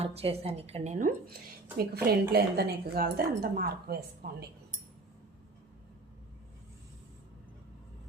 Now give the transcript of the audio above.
Mark చేశాను ఇక్కడ నేను. మీకు ఫ్రంట్లో ఎంత నెక్ కావాలితే అంత మార్క్ వేసుకోండి.